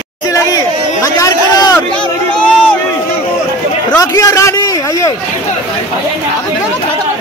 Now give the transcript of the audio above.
लगी 1000 करोड़। रॉकी और रानी आइए।